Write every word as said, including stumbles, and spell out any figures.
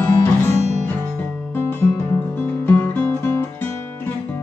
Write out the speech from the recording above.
(no speech)